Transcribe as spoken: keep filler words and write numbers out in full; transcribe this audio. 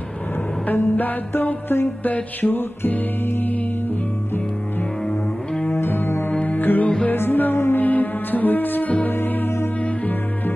And I don't think that you're game. Girl, there's no need to explain.